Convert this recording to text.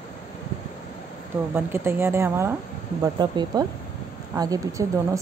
तो बनके तैयार है हमारा बटर पेपर। आगे पीछे दोनों।